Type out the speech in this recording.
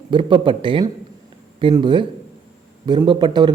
விருப்பப்பட்டேன், பின்பு விரும்பப்பட்டவர்கள்.